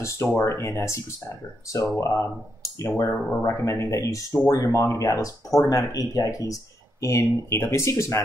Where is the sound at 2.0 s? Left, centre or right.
Left.